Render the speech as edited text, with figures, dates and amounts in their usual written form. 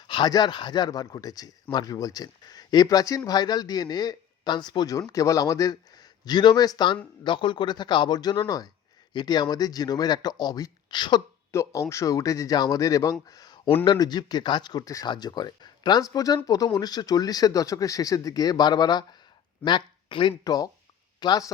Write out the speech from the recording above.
হাজার হাজার বার ঘটেছে, মার্ফি বলছেন। এই প্রাচীন ভাইরাল ডিএনএ ট্রান্সপোজন কেবল আমাদের জিনোমে স্থান দখল করে থাকা আবর্জনা নয়, এটি আমাদের জিনোমের একটা অবিচ্ছেদ্য অংশ হয়ে উঠেছে যা আমাদের এবং অন্যান্য জীবকে কাজ করতে সাহায্য করে। ট্রান্সপোজন প্রথম 1940-এর দশকের শেষের দিকে বারবারা ম্যাকক্লিনটক ক্লাস।